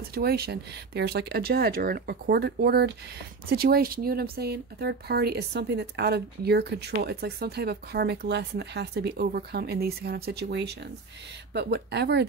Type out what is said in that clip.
Situation. There's like a judge or a court ordered situation. You know what I'm saying? A third party is something that's out of your control. It's like some type of karmic lesson that has to be overcome in these kind of situations. But whatever